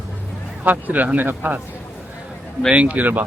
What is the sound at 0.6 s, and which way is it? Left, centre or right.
Speech, right.